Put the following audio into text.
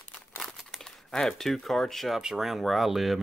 I have two card shops around where I live.